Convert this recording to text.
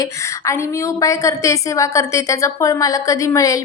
आणि मी उपाय करते, सेवा करते, त्याचं फळ मला कधी मिळेल?